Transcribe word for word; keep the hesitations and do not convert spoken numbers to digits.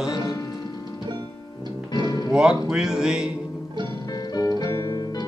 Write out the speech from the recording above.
Walk with thee.